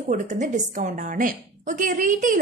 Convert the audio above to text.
കൊടുക്കുന്ന ഡിസ്കൗണ്ട് ആണ്. Okay, retail.